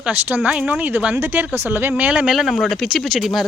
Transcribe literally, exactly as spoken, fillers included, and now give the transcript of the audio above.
கஷ்டம் தான். இன்னொன்று இது வந்துட்டே இருக்க சொல்லவே மேலே மேலே நம்மளோட பிச்சி பிச்சடி மாதிரி.